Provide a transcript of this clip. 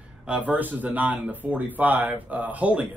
Versus the 9 and the 45 holding it.